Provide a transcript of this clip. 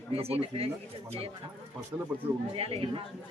அந்த பொண்ணு பண்ணலாம். செல்ல படிச்சது உண்மை. எப்படின்னா.